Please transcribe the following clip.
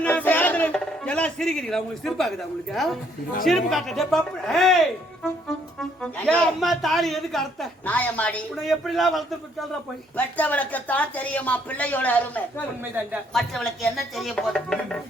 வேதனை எல்லாம் சிரிக்கிறீங்களா? உங்களுக்கு சிரிப்பாக்குதா? உங்களுக்கு சிரிப்பு காட்டுறதே பப்பு. ஏய், ஏன் அம்மா தாலி எதுக்கு அர்த்தம்? நாயமாடி. உன்னை எப்படிலாம் வளர்த்து கேள்றா போய். பெற்றவளுக்குத்தான் தெரியுமா பிள்ளையோட அருமை. உண்மைதான்டா. மற்றவளுக்கு என்ன தெரிய போகுது?